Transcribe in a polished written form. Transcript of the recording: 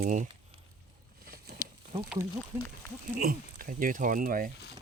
ลุกขึ้น ลุกขึ้น ลุกขึ้น ใครจะไปถอนไหว